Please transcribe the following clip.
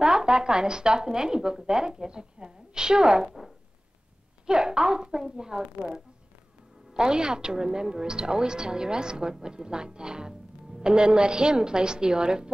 About that kind of stuff in any book of etiquette. I can? Sure. Here, I'll explain to you how it works. All you have to remember is to always tell your escort what you'd like to have, and then let him place the order.